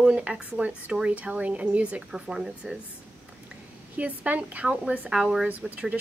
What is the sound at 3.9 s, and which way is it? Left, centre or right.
A woman's voice, right.